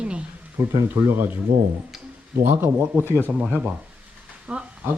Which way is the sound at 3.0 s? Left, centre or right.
Left.